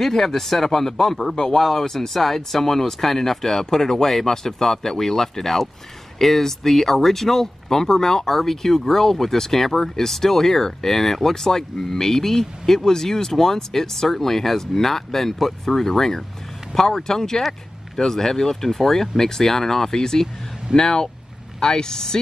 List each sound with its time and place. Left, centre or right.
0.0 s speech: centre
1.6 s speech: centre